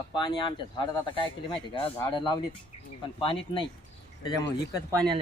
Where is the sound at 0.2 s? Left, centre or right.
Centre.